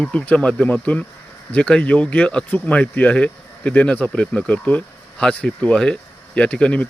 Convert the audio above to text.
यूट्यूबच्या माध्यमातून जे काही योग्य अचूक माहिती आहे ते देण्याचा प्रयत्न करतो. हाच हेतू आहे या ठिकाणी.